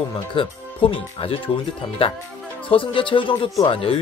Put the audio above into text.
온 만큼 폼이 아주 좋은 듯합니다. 서승재, 최우정조 또한 여유